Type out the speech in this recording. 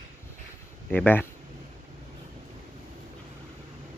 Để bền.